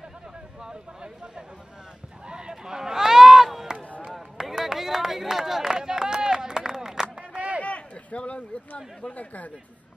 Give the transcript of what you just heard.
ठीक रहा, ठीक रहा, ठीक रहा, चल। एक्स्ट्रा वाला इतना बड़का कह देती।